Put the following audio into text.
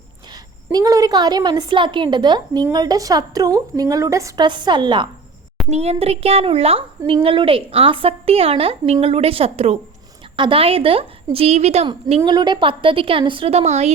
നിങ്ങളൊരു കാര്യം മനസ്സിലാക്കേണ്ടത്, നിങ്ങളുടെ ശത്രു നിങ്ങളുടെ സ്ട്രെസ് അല്ല, നിയന്ത്രിക്കാനുള്ള നിങ്ങളുടെ ആസക്തിയാണ് നിങ്ങളുടെ ശത്രു. അതായത് ജീവിതം നിങ്ങളുടെ പദ്ധതിക്കനുസൃതമായി.